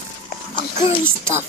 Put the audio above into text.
Girly stuff.